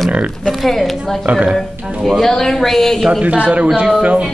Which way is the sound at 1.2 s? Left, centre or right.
Right.